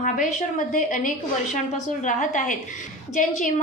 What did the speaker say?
महाबळेश्वरमध्ये अनेक वर्षांपासून राहत आहेत, ज्यांची.